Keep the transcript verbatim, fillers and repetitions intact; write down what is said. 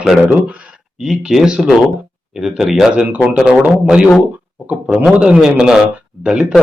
మాట్లాడారు. ఈ కేసులో ఏదైతే రియాజ్ ఎన్కౌంటర్ అవ్వడం మరియు ఒక ప్రమోద్ అనే మన దళిత.